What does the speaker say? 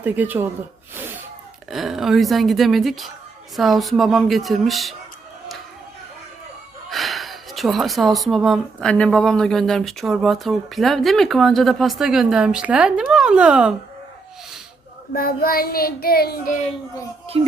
De geç oldu. O yüzden gidemedik. Sağ olsun babam getirmiş. Sağ olsun babam, annem babam da göndermiş çorba, tavuk, pilav. Değil mi? Kıvanç'a da pasta göndermişler. Değil mi oğlum? Babaanne döndürdü. Kim?